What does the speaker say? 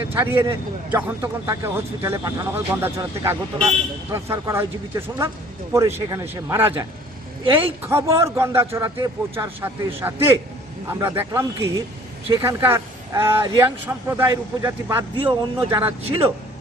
ছাড়িয়ে এনে যখন তখন তাকে হসপিটালে পাঠানো হয়, গন্ডাছড়া থেকে আগরতলা ট্রান্সফার করা হয় জীবিত শুনলাম, পরে সেখানে সে মারা যায়। এই খবর গন্ডাছড়াতে পৌঁছার সাথে সাথে আমরা দেখলাম কি সেখানকার রিয়াং সম্প্রদায়ের উপজাতি বাদ দিয়ে অন্য যারা ছিল